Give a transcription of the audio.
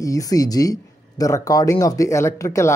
ECG, the recording of the electrical